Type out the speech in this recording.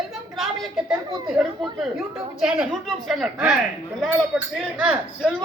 செல்வம் கிராமிய தெருக்கூத்து தெருக்கூத்து YouTube channel. YouTube channel Vellalapatti. Selva.